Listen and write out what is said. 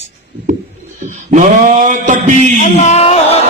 Naraye takbir.